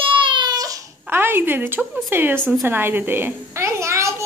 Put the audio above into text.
Ay dede, çok mu seviyorsun sen Ay dedeyi? Anne.